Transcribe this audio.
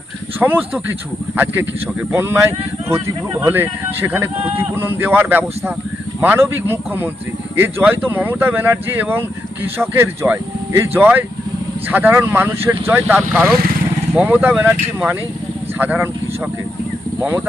সমস্ত কিছু আজকে কৃষকের। বন্যায় ক্ষতি হলে সেখানে ক্ষতিপূরণ দেওয়ার ব্যবস্থা, মানবিক মুখ্যমন্ত্রী। এই জয় তো মমতা ব্যানার্জি এবং কৃষকের জয়, এই জয় সাধারণ মানুষের জয়। তার কারণ মমতা ব্যানার্জি মানেই সাধারণ কৃষকের। মমতা।